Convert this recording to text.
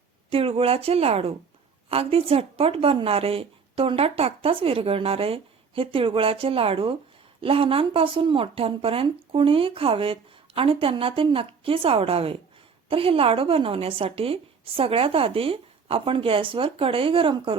तिळगुळाचे लाडू अगदी झटपट बनणारे, तोंडात टाकताच विरघळणारे हे तिळगुळाचे लाडू लहानांपासून मोठ्यांपर्यंत कुणीही खावेत आणि त्यांना ते नक्कीच आवडावे. तर हे लाडू बनवण्यासाठी सगळ्यात आधी आपण गॅसवर कढई गरम करू.